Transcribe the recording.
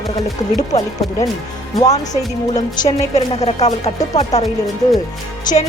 அவர்களுக்கு விடுப்பு அளிப்பதுடன் வான் செய்தி மூலம் சென்னை பெருநகர காவல் கட்டுப்பாட்டு அறையிலிருந்து சென்னை.